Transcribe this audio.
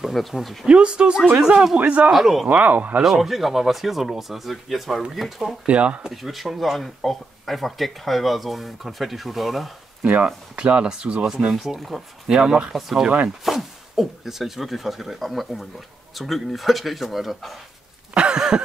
220. Justus, wo ist er? Wo ist er? Hallo. Wow, hallo. Schau hier gerade mal, was hier so los ist. Also jetzt mal Real Talk. Ja. Ich würde schon sagen, auch einfach Gag halber so ein Konfetti-Shooter, oder? Ja, klar, dass du sowas nimmst. Totenkopf. Ja, mach, hau passt zu dir. rein. Oh, jetzt hätte ich wirklich fast gedreht. Oh mein Gott. Zum Glück in die falsche Richtung, Alter.